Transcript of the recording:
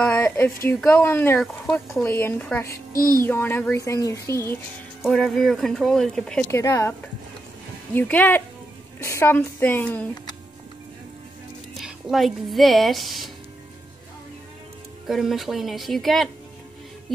If you go in there quickly and press E on everything you see, whatever your control is to pick it up, you get something like this. Go to miscellaneous. You get